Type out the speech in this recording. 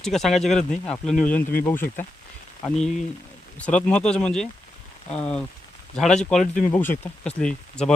ठीक आहे, सांगायची गरज नाही. आपलं नियोजन तुम्ही बघू शकता आणि सर्वात महत्त्वाचं म्हणजे झाडाची क्वालिटी तुम्ही बघू शकता कसली जबरदस्त.